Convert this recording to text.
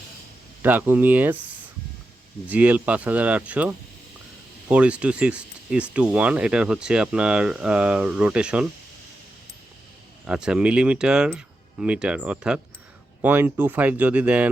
Takumi S GL 5800 4:6:1, এটার হচ্ছে আপনার রোটেশন। আচ্ছা, মিলিমিটার মিটার, অর্থাৎ 0.25 যদি দেন।